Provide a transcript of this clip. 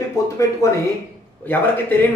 పొత్తు పెట్టుకొని ఎవరికి తెలియని.